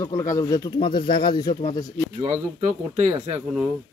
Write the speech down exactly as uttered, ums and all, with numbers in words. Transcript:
করলে কাজ হবে, যেহেতু তোমাদের জায়গা দিছো তোমাদের। যোগাযোগ তো করতেই আছে এখনো।